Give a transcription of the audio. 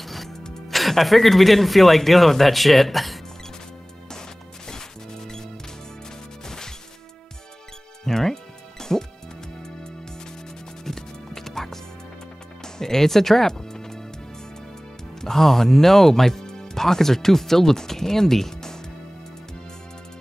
I figured we didn't feel like dealing with that shit. All right. Ooh. Get the box. It's a trap. Oh no, my pockets are too filled with candy.